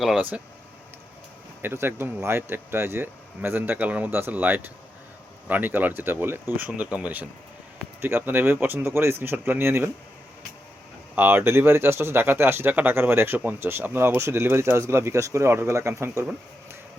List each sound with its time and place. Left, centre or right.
0.2 s speech: right
1.6 s speech: right
6.7 s speech: centre
11.1 s speech: right